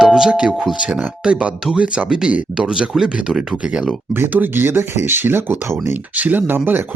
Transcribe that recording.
দরজা কেউ খুলছে না, তাই বাধ্য হয়ে চাবি দিয়ে দরজা খুলে ভেতরে ঢুকে গেল। ভেতরে গিয়ে দেখে শিলা কোথাও নেই। শিলার নাম্বার এখন।